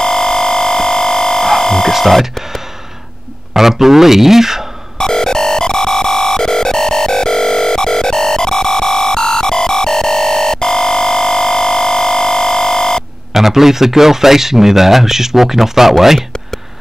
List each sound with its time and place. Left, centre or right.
0.0 s music: centre
1.9 s speech: centre
3.5 s speech: centre
4.9 s music: left
13.3 s speech: centre